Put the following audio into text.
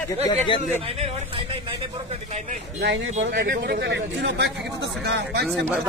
Gate, gate, gate. Nai, nai, borok. Chini bike thikhe to saka, bike.